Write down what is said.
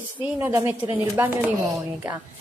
Cestino da mettere nel bagno di Monica.